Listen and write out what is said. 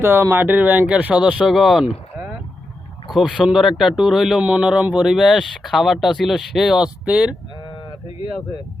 তো মাটির ব্যাংকের সদস্যগণ, খুব সুন্দর একটা ট্যুর হইলো, মনোরম পরিবেশ, খাবারটা ছিল সেই অস্থির। ঠিকই আছে।